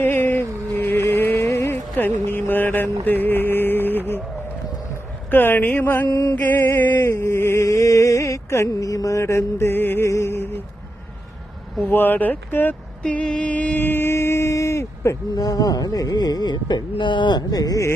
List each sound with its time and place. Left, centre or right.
0.0 s music: left
2.0 s music: left
5.3 s speech: left
6.1 s speech: left
6.3 s speech: left
7.1 s a sound: left
10.1 s a sound: left
11.8 s speech: left
13.0 s mantra: centre
13.7 s a sound: left
15.4 s speech: left
17.5 s speech: left